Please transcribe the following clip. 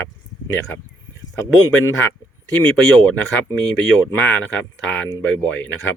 เนี่ยครับ ผักบุ้งเป็นผักที่มีประโยชน์นะครับ มีประโยชน์มากนะครับ ทานบ่อยๆนะครับ